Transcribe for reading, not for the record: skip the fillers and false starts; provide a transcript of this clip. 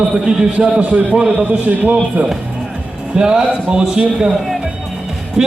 Такі дівчата, що і фори дадуть ще й хлопцям. 5, молодчинка.